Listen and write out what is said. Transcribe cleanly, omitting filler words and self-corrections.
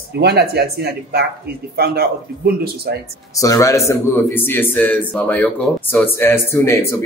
The one that you are seeing at the back is the founder of the Bondo Society. So the Radisson Blu, if you see it says Mama Yoko. So it has two names. So